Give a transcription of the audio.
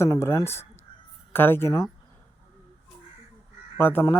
Friends கரைக்கணும். பார்த்தோம்னா.